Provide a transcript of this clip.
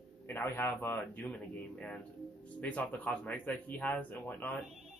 And now we have Doom in the game, and based off the cosmetics that he has and whatnot,